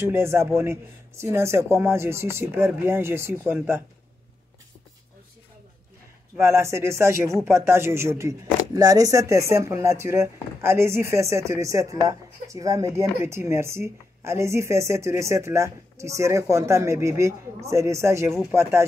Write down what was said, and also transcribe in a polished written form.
Les abonnés. Sinon, c'est comment? Je suis super bien, je suis content. Voilà, c'est de ça que je vous partage aujourd'hui. La recette est simple, naturelle. Allez-y faire cette recette-là. Tu vas me dire un petit merci. Allez-y faire cette recette-là. Tu serais content, mes bébés. C'est de ça que je vous partage.